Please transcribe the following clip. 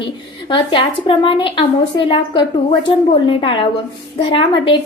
त्याचप्रमाणे अमावस्येला कटू वचन बोलणे टाळावं. घरामध्ये.